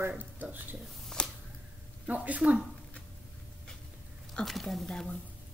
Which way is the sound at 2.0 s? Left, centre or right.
Right.